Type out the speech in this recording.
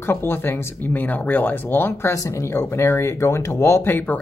A couple of things that you may not realize. Long press in any open area, go into wallpaper.